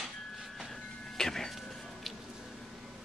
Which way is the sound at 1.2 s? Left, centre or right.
Centre.